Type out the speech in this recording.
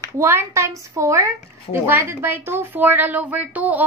1 times 4 divided by 2, 4 all over 2.